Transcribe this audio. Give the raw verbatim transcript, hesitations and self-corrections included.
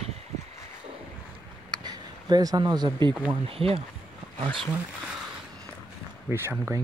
There's another big one here as well, which I'm going.